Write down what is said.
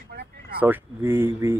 So we